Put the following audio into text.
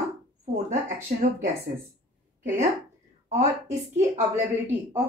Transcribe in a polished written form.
For the exchange of gases. Clear? और इसकी availability of